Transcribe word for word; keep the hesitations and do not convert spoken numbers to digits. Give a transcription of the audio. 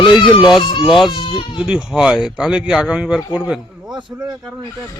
তাহলে এই যে লজ লজ যদি হয় তাহলে কি আগামীবার করবেন? লস হলে কারণ এটা।